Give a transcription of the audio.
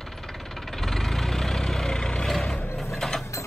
(no speech)